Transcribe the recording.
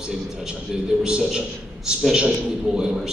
Say the touching. They were such special people and were.